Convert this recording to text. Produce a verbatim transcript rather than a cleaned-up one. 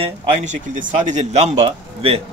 Aynı şekilde sadece lamba ve